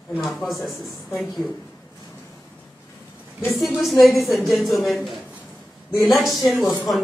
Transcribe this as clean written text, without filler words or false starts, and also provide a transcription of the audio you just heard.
And our processes. Thank you. Distinguished ladies and gentlemen, the election was conducted.